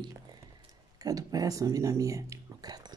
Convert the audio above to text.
Ca după aia să-mi vină mie lucrat.